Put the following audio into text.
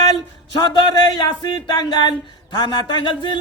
সদরে আসি টাঙ্গাইল, থানা টাঙ্গাইল।